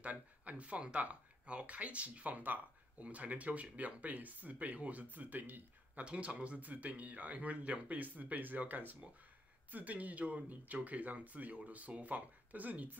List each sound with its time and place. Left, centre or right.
0.0 s speech: right
6.0 s speech: right